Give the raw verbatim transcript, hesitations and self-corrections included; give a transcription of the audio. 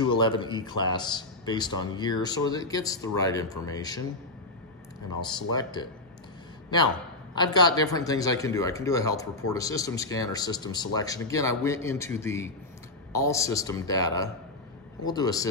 eleven E-Class based on year so that it gets the right information, and I'll select it. Now, I've got different things I can do. I can do a health report, a system scan, or system selection. Again, I went into the all system data. We'll do a system.